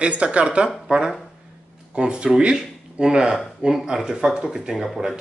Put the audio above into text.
Esta carta para construir un artefacto que tenga por aquí.